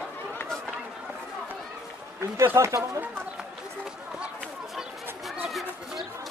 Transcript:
इनके साथ चलो ना।